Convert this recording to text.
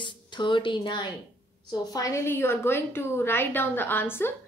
39. So finally you are going to write down the answer.